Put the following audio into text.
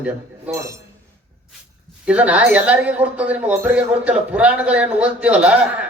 ನೋಡು. ಇದನ್ನ ಎಲ್ಲರಿಗೂ ಗುರ್ತದ, ನಿಮ್ಗೆ ಒಬ್ಬರಿಗೆ ಗುರ್ತಿಲ್ಲ. ಪುರಾಣಗಳೇನು ಓದ್ತೀವಲ್ಲ.